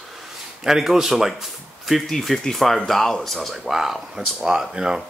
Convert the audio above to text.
And it goes for like $50, $55. I was like, wow, that's a lot, you know.